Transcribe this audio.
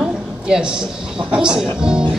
Yes. We'll see.